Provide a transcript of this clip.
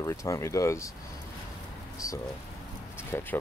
Every time he does. So let's catch up.